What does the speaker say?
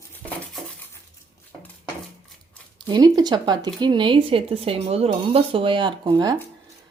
இனிப்பு சப்பாத்திக்கு நெய் சேர்த்து செய்யும்போது ரொம்ப சுவையாக இருக்குங்க.